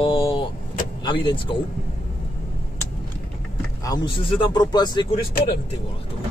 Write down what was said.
Na Vídeňskou. A musím se tam proplést někudy spodem, ty vole. To